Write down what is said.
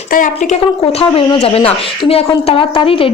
তাই আপনাকে এখন কোথাও বেরোনো যাবে না। তুমি এখন তাড়াতাড়ি রেডি।